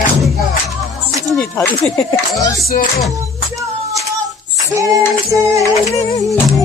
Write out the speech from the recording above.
수준이 다르네. 알았어. 세계는.